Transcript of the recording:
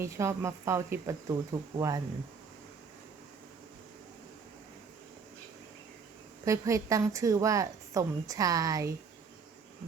ชอบมาเฝ้าที่ประตูทุกวัน เพยเพยตั้งชื่อว่าสมชาย